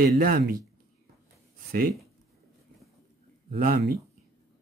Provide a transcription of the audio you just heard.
L'ami, c'est l'ami.